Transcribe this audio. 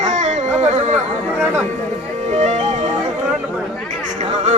Krishna.